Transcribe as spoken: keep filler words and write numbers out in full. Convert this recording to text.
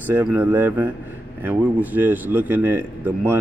seven eleven, and we was just looking at the money.